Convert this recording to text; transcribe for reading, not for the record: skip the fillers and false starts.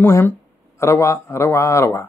المهم روعة روعة روعة.